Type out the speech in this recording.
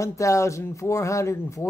1,440.